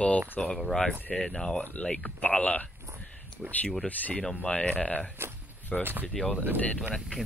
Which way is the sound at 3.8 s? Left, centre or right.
Left.